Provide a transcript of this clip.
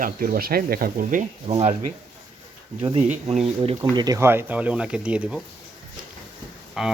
আত্মীয়র বাসায় দেখা করবে এবং আসবে। যদি উনি ওই রকম রেটে হয় তাহলে ওনাকে দিয়ে দেবো।